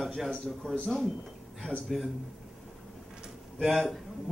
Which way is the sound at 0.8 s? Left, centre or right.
Centre.